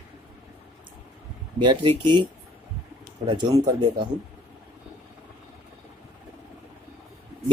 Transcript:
Battery की थोड़ा zoom कर देता हूँ।